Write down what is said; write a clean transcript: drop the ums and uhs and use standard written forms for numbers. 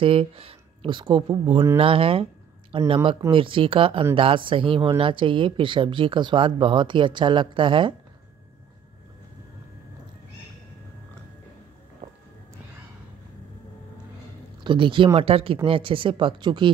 से उसको भूनना है और नमक मिर्ची का अंदाज़ सही होना चाहिए, फिर सब्जी का स्वाद बहुत ही अच्छा लगता है। तो देखिए मटर कितने अच्छे से पक चुकी।